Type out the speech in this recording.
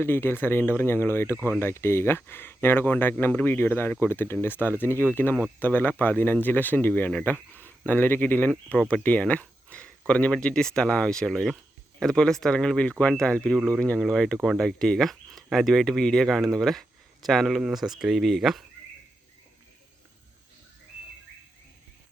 Details അറിയേണ്ടവർ ഞങ്ങളുമായിട്ട് contact ചെയ്യുക. ഞങ്ങളുടെ contact number വീഡിയോയുടെ താഴെ കൊടുത്തിട്ടുണ്ട്. സ്ഥലത്തിന് ചോദിക്കുന്ന മൊത്ത വില 15 ലക്ഷം രൂപയാണ് കേട്ടോ. നല്ലൊരു കിടിലൻ പ്രോപ്പർട്ടിയാണ്. കുറഞ്ഞ ബഡ്ജറ്റിൽ സ്ഥലം ആവശ്യമുള്ളവരും അതുപോലെ സ്ഥലങ്ങൾ വിൽക്കുവാൻ താല്പര്യമുള്ളവരും ഞങ്ങളുമായിട്ട് കോൺടാക്റ്റ് ചെയ്യുക. ആദ്യമായിട്ട് വീഡിയോ കാണുന്നവർ ചാനലൊന്ന് സബ്സ്ക്രൈബ് ചെയ്യുക.